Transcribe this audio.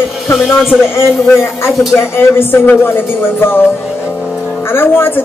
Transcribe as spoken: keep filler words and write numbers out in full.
Coming on to the end where I can get every single one of you involved. And I want to